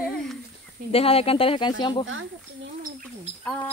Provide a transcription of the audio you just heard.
Deja de cantar esa canción, vos.